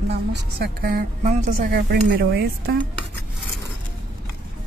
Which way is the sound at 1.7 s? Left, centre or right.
Right.